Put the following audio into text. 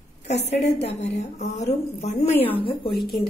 கசட தபர ஆறும் வன்மையாக ஒலிக்கின்றன.